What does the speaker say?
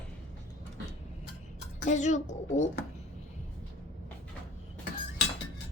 해주고.